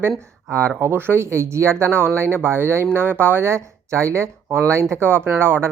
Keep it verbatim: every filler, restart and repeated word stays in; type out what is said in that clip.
আর অবশ্যই এই জিয়ার দানা অনলাইনে বায়োজাইম নামে পাওয়া যায়, চাইলে অনলাইন থেকেও আপনারা অর্ডার।